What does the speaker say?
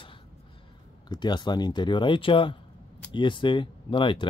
Cât e asta în interior aici, iese, dar n-ai treabă.